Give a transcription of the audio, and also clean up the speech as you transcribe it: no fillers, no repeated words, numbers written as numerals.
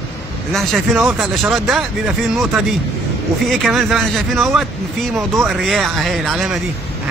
اللي إحنا شايفينه اهو بتاع الإشارات ده بيبقى فيه النقطة دي. وفي إيه كمان زي ما إحنا شايفين اهوت، في موضوع الرياع اهي العلامة دي.